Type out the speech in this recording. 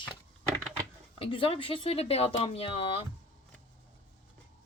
Ay, güzel bir şey söyle be adam ya.